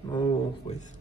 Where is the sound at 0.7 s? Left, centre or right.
Centre.